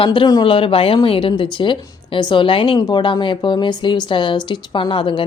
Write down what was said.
வந்துரும்னு உள்ள ஒரு பயமும் இருந்துச்சு. ஸோ லைனிங் போடாமல் எப்போவுமே ஸ்லீவ் ஸ்டிச் பண்ணாதுங்க.